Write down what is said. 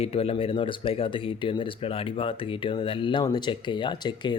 Heat വല്ലതും വരുന്നോ, ഡിസ്പ്ലേക്കകത്ത് heat വരുന്ന, ഡിസ്പ്ലേയുടെ അടിഭാഗത്ത് ഹീറ്റ് വരുന്നത്, ഇതെല്ലാം ഒന്ന് ചെക്ക് ചെയ്യുക. ചെക്ക് ചെയ്ത്.